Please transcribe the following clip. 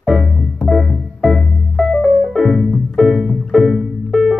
(no speech)